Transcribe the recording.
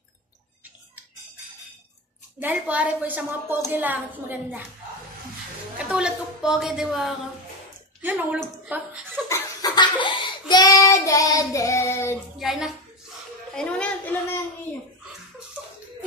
Dahil po, are po sa mga pogi lang at maganda. Katulad ko pogi, di ba ako? Yan, nahulog pa. Dead, dead, dead. Kain na. Kain na yan. Ilan na yan iyo?